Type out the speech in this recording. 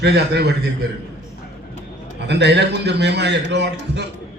అతనే పట్టుకెళ్ళిపోయారు. అతని డైలాగ్ ఉంది, మేము ఎక్కడో మాట్లాడుతాం.